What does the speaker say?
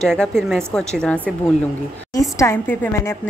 जाएगा, फिर मैं इसको अच्छी तरह से भून लूँगी। इस टाइम पे मैंने अपने